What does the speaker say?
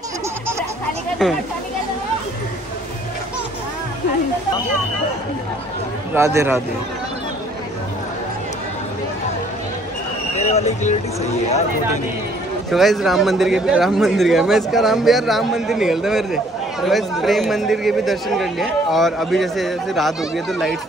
राधे राधे। तेरे वाली क्लियरिटी सही है यार, फोटो नहीं है। तो गाइस राम मंदिर के मैं इसका राम यार राम मंदिर निकलता मेरे से। तो गाइस प्रेम मंदिर के भी दर्शन कर लिए और अभी जैसे जैसे रात हो गई है तो लाइट्स।